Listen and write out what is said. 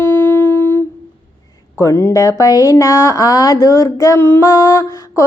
కొండపైన ఆ దుర్గమ్మ.